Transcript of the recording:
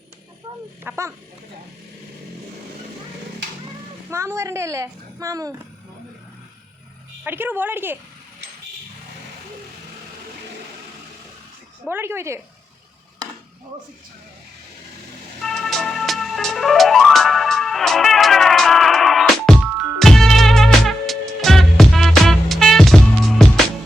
അപ്പം മാമു വരണ്ടേ അല്ലേ? മാമു അടിക്കറു, ബോൾ അടിക്കേ, ബോൾ അടിക്ക് പോയിട്ട്.